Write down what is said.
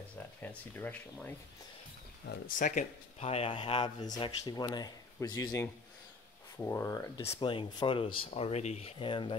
Is that fancy directional mic. The second Pi I have is actually one I was using for displaying photos already, and I